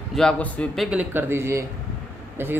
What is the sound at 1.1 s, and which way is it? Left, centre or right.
Speech, right.